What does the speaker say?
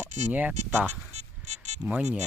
Монета. Монета.